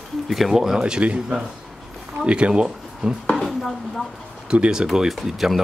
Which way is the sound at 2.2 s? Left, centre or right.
Right.